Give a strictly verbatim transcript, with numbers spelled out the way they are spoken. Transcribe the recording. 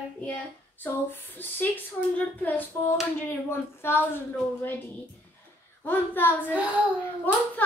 Yeah. So six hundred plus four hundred is one thousand already. One thousand. One.